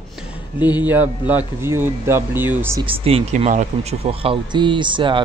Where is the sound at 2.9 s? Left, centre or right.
Right.